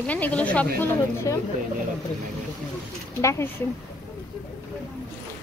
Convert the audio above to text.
এগুলো সবগুলো হচ্ছে দেখাইছি।